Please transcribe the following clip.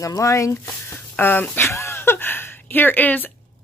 I'm lying. Here is